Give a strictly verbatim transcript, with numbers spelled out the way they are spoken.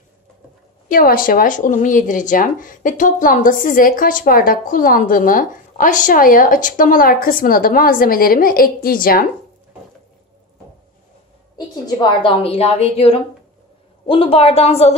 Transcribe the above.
Yavaş yavaş unumu yedireceğim ve toplamda size kaç bardak kullandığımı aşağıya açıklamalar kısmına da malzemelerimi ekleyeceğim. İkinci bardağımı ilave ediyorum. Unu bardağınıza